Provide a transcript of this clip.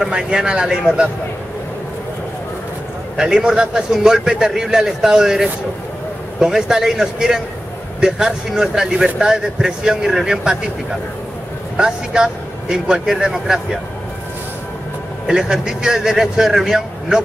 Mañana la ley Mordaza. La ley Mordaza es un golpe terrible al Estado de Derecho. Con esta ley nos quieren dejar sin nuestras libertades de expresión y reunión pacífica, básicas en cualquier democracia. El ejercicio del derecho de reunión no